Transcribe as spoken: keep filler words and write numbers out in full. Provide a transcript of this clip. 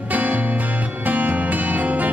(no speech)